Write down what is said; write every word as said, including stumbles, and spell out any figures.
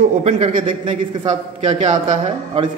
Open करके देखते हैं कि इसके साथ क्या क्या आता है और इस।